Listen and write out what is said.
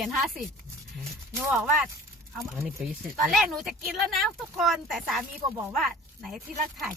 ยญ50หนูบอกว่าเอามา Only basic. ตอนแรกหนูจะกินแล้วนะทุกคนแต่สามีก็บอกว่าไหนที่รักถ่าย